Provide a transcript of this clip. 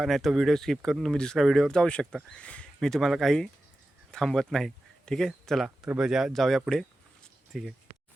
नाही तर video skip करून तुम्ही दुसऱ्या व्हिडिओवर जाऊ शकता. मी तुम्हाला काही थांबवत नाही. ठीक आहे, चला तर जाऊया पुढे. ठीक आहे.